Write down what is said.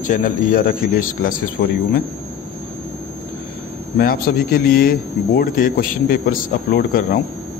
Channel ER Akhilesh classes for you में। मैं आप सभी के लिए बोर्ड के question papers upload कर रहा हूँ।